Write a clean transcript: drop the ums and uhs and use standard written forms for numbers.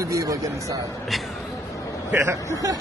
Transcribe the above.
Be able to get inside. Yeah.